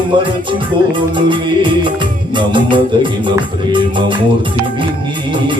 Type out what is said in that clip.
మరచిపోనులే, నమ్మదగిన ప్రేమమూర్తివి.